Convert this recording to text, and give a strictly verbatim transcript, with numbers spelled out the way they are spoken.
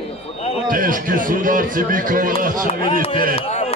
Teški su udarci bikova, vidite.